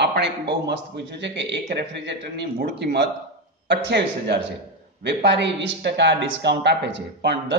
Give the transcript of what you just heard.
આ પણ એક બહુ મસ્ત પૂછ્યું છે કે એક રેફ્રિજરેટરની મૂળ કિંમત 28,000 છે, વેપારી 20% ડિસ્કાઉન્ટ આપે છે, પણ 10